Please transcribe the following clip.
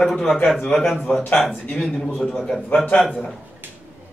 Kuti vakadzi vakanzi vatadzi, imi ndimi kuzoti vakadzi vatadza.